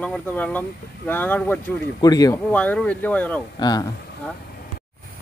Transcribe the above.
കൊടുത്ത വെള്ളം വേഗം വലിച്ചു കുടിക്കും. കുടിക്കും. അപ്പൊ വയറ് വലിയ വയറാവും. ആ.